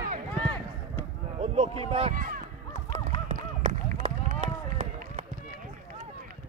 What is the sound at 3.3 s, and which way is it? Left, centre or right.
Run, right.